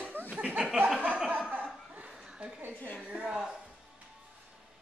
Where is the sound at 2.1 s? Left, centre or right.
Centre.